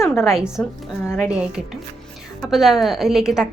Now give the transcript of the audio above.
നമ്മുടെ റൈസും റെഡിയായി കിട്ടും. അപ്പോൾ അതിലേക്ക്.